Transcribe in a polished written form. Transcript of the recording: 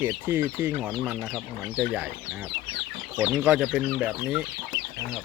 กตที่หงอนมันนะครับหงอนจะใหญ่นะครับ ขนก็จะเป็นแบบนี้นะครับ